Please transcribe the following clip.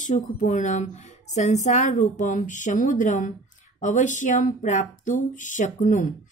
સુખપૂર્ણમ સંસારરૂપમ સમુદ્રમ અવશ્યમ પ્રાપ્તુ શક્નુમ.